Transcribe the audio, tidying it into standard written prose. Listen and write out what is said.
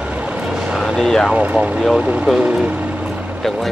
Đi dạo một vòng vô chung cư Trần Quang.